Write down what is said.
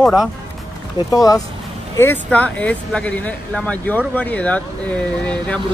Ahora, de todas, esta es la que tiene la mayor variedad de hamburguesas.